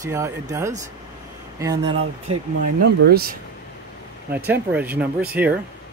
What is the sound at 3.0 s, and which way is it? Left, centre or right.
Speech, right.